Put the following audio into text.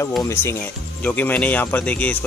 वो मिसिंग है, जो कि मैंने यहाँ पर देखिए इसको।